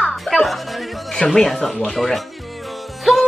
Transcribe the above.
该我了。什么颜色我都认。棕。